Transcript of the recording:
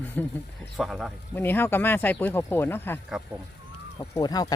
ฝาลาย มื้อนี้เฮาก็มาใส่ปุ๋ยข้าวโพดเนาะค่ะ ครับผม ข้าวโพดเฮาก็